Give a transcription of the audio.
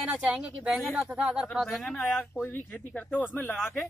कहना चाहेंगे कि बैंगन तथा अगर बैंगन या कोई भी खेती करते हो उसमें लगा के।